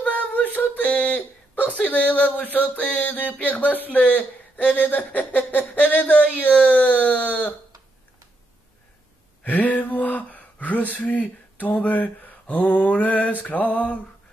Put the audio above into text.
Va vous chanter, Porcinet va vous chanter du Pierre Bachelet. Elle est d'ailleurs. Et moi, je suis tombé en esclavage.